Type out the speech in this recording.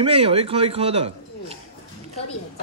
里面有一颗一颗的，颗粒很。